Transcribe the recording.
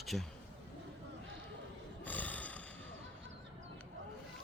진짜.